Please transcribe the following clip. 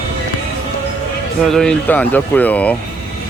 자, 저희 일단 앉았고요.